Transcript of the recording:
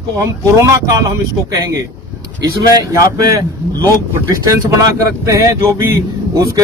को हम कोरोना काल हम इसको कहेंगे। इसमें यहाँ पे लोग डिस्टेंस बना कर रखते हैं, जो भी उसके।